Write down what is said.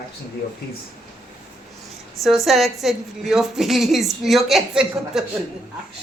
Action Leo, please. Social action Leo, please. লিওকে action করতে হবে।